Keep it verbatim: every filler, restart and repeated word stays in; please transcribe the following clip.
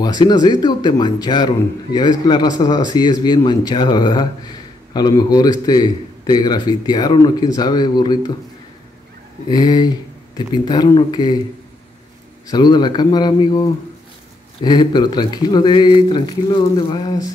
¿O así naciste o te mancharon? Ya ves que la raza así es bien manchada, ¿verdad? A lo mejor este, te grafitearon o quién sabe, burrito. Ey, ¿te pintaron o qué? Saluda a la cámara, amigo. Eh, pero tranquilo, de, tranquilo, ¿dónde vas?